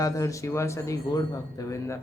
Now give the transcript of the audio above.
Gadadhar শ্রীবাসাদি Gour ভক্তবৃন্দ।